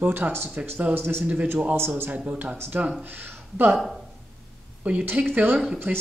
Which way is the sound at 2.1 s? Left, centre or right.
Right.